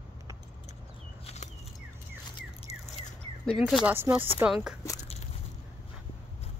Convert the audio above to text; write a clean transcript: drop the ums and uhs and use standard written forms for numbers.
Leaving because I smell skunk.